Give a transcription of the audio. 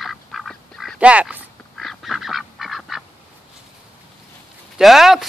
Dax. Dax!